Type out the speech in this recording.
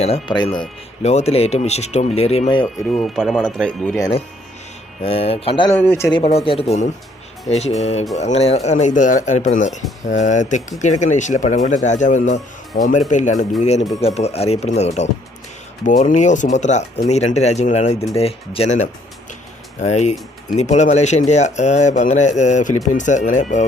പറയുന്നത്. ലോകത്തിലെ ഏറ്റവും വിശിഷ്ടവും വിലയേറിയതുമായ ഒരു പഴമാണത്രേ ദൂരിയാൻ. കണ്ടാലൊരു ചെറിയ പഴമൊക്കെ ആയിട്ട് തോന്നും. അങ്ങനെയാണ് ഇത് അറിയപ്പെടുന്നത്. തെക്ക് കിഴക്കൻ ഏഷ്യയിലെ പഴങ്ങളുടെ രാജാവെന്ന ഓമനപ്പേരിലാണ് ദൂരിയാൻ ഇപ്പോൾ അറിയപ്പെടുന്നത് കേട്ടോ. ബോർണിയോ, സുമത്ര എന്നീ രണ്ട് രാജ്യങ്ങളാണ് ഇതിന്റെ ജനനം. ഇന്നിപ്പോൾ മലേഷ്യ, ഇന്ത്യ, അങ്ങനെ ഫിലിപ്പീൻസ്, അങ്ങനെ.